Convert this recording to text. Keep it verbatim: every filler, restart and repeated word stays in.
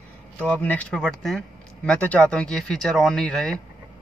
तो अब नेक्स्ट पे बढ़ते हैं। मैं तो चाहता हूँ कि ये फीचर ऑन ही रहे।